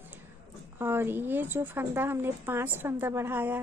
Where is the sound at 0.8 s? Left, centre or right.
Centre.